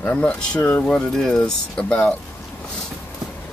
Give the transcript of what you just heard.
I'm not sure what it is about.